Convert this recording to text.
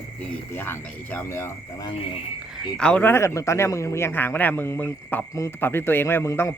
ตีห่างกับไอ้แชมป์แล้วแต่แม่ง เอาเป็นว่าถ้าเกิดมึงตอนเนี้ยมึงยังห่างไม่ได้มึงปรับที่ตัวเองไว้มึงต้อง